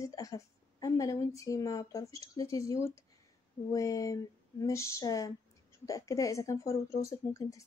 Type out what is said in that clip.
اخف. اما لو انتي ما بتعرفيش تخلطي زيوت ومش متأكدة إذا كان فروة راسك ممكن.